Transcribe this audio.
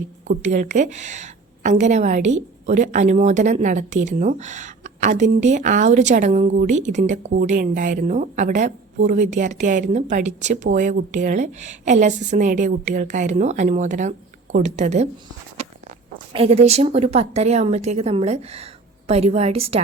കുട്ടികൾക്ക് അംഗനവാടി ഒരു അനുമോദനം നടത്തിയിരുന്നു. അതിന്റെ ആ ഒരു ചടങ്ങും കൂടി ഇതിന്റെ കൂടെ ഉണ്ടായിരുന്നു. അവിടെ പൂർവ്വ വിദ്യാർത്ഥിയായിരുന്നു പഠിച്ച് പോയ കുട്ടികൾ, LSS നേടിയ കുട്ടികൾക്കായിരുന്നു അനുമോദനം കൊടുത്തത്. ഏകദേശം ഒരു 10:30 ആകുമ്പോഴത്തേക്ക് നമ്മൾ പരിപാടി സ്റ്റാർട്ട്.